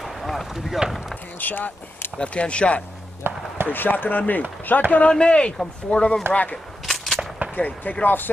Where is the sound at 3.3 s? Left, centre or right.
Right.